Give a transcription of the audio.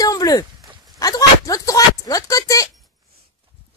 En bleu. À droite, l'autre droite, l'autre côté.